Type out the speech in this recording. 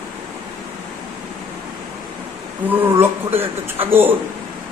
15 লক্ষ টাকা একটা ছাগল।